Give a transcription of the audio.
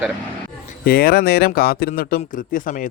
ഏറെ നേരം കാത്തിരുന്നിട്ടും കൃത്യസമയത്ത്.